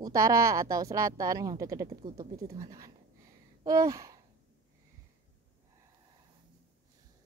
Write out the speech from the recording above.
Utara atau selatan yang deket-deket kutub itu teman-teman.